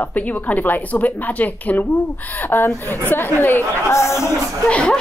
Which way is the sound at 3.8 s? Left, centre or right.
Left.